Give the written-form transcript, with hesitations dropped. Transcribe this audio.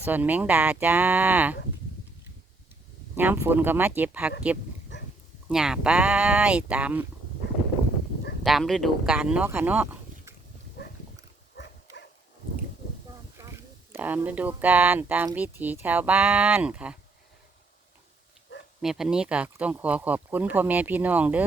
ส่วนแมงดาจ้า ยามฝนก็มาเก็บผักเก็บ หญ้าไป ตามฤดูกาลเนาะค่ะเนาะ ตามฤดูกาลตามวิถีชาวบ้านค่ะ แม่พันนี้ก็ต้องขอขอบคุณพ่อแม่พี่น้องเด้อ